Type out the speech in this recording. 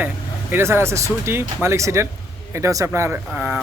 এটা স্যার আছে সুইটি মালিক সিডের, এটা হচ্ছে আপনার।